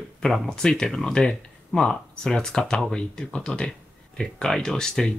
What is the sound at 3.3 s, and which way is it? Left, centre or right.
Speech, centre.